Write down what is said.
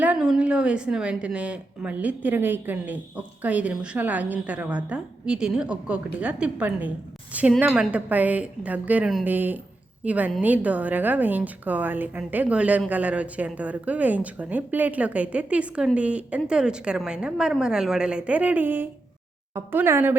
ఇలా నూనెలో వేసిన వెంటనే మళ్ళీ తిరగేయకండి. ఒక్క 5 నిమిషాలు ఆగిన తర్వాత వీటిని ఒక్కొక్కటిగా తిప్పండి. చిన్న మంటపై దగ్గరుండి ఇవన్నీ దోరగా వేయించుకోవాలి. అంటే గోల్డెన్ కలర్ వచ్చేంత వరకు వేయించుకొని ప్లేట్లోకి అయితే తీసుకోండి. ఎంతో రుచికరమైన మరమరాలు వడలు అయితే రెడీ. పప్పు నానబెట్టి.